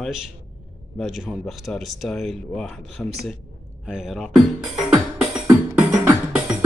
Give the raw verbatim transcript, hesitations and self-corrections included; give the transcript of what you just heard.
باجي هون بختار style واحد خمسة، هاي عراقي.